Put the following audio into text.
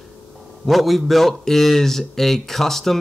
What we've built is a custom